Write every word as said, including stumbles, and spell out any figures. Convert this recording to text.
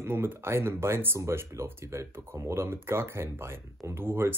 Nur mit einem Bein zum Beispiel auf die Welt bekommen oder mit gar keinem Bein. Und du holst